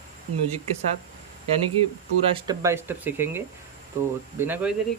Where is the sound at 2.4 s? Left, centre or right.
Centre.